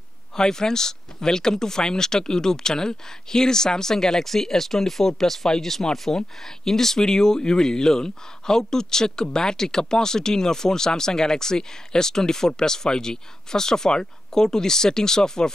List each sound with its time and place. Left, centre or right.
0.4 s speech: centre
6.1 s speech: left
6.4 s speech: centre